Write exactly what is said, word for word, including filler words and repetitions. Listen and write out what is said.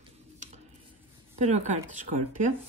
Prva karta Škorpio.